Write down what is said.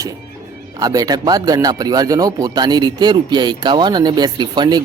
છે. આ બેઠક બાદ ગણના પરિવારજનો પોતાની રીતે રૂપિયા 51 અને 2 શ્રીફળની.